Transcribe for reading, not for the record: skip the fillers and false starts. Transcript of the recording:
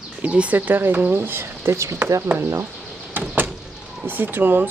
Il est 7h30, peut-être 8h maintenant. Ici, tout le monde